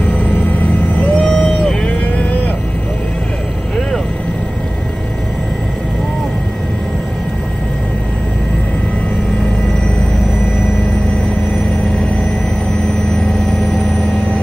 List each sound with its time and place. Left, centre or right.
0.0 s vehicle: left
13.1 s vehicle: centre